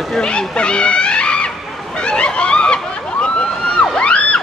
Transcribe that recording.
이따 봬요.